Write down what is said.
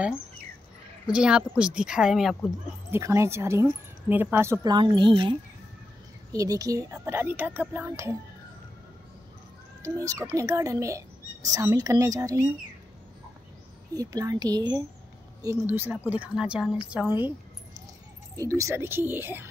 मुझे यहाँ पे कुछ दिखा है, मैं आपको दिखाने चाह रही हूँ। मेरे पास वो प्लांट नहीं है। ये देखिए अपराजिता का प्लांट है, तो मैं इसको अपने गार्डन में शामिल करने जा रही हूँ। ये प्लांट ये है। एक मैं दूसरा आपको दिखाना चाहूँगी। एक दूसरा देखिए ये है।